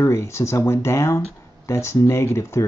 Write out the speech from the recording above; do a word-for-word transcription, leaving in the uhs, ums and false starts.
Since I went down, that's negative three.